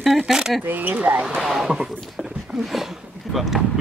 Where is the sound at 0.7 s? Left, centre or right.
Right.